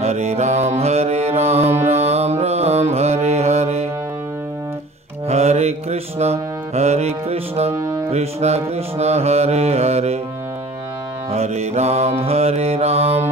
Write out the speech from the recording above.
Hare Ram Ram Ram Hare Hare. Hare Krishna Krishna Krishna Hare Hare, Hare Ram.